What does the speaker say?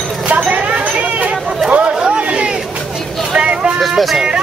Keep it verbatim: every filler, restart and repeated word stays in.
Θα περάσει! Όχι! Μπες μέσα.